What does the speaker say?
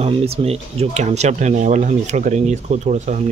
हम इसमें जो कैमशाफ्ट है नया वाला हम इंस्टॉल करेंगे। इसको थोड़ा सा हमने